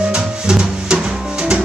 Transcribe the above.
(no speech)